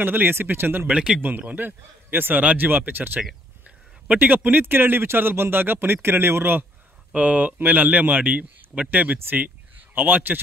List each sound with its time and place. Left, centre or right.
0.0 s speech: right
4.2 s speech: right
7.2 s speech: right